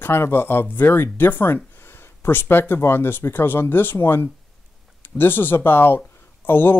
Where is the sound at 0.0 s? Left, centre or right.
Left.